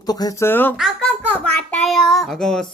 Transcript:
똑똑했어요? 아까 거 맞아요. 아가 왔어.